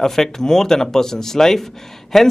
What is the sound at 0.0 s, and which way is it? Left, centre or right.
Speech, centre.